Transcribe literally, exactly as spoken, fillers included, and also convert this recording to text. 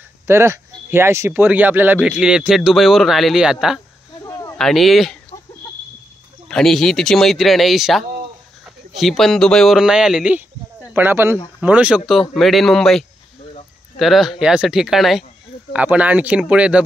तर ही अशी पोरगी आपल्याला भेटलेली आहे, थेट दुबईवरून आलेली आहे आता. आणि आणि ही तिची मैत्रीण आहे ईशा. ही पण दुबईवरून नाही आलेली, पण आपण म्हणू शकतो मेड इन मुंबई. तर हे असं ठिकाण आहे. आपण आणखीन पुढे धब.